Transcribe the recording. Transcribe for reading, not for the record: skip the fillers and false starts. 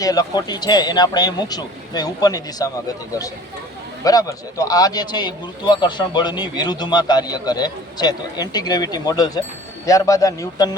જે લખોટી છે એને આપણે અહીં મૂકશું તો એ ઉપરની દિશામાં ગતિ કરશે, બરાબર છે? તો આ જે છે એ ગુરુત્વાકર્ષણ બળની વિરુદ્ધમાં કાર્ય કરે છે, તો anti gravity model છે. ત્યારબાદ આ ન્યૂટન.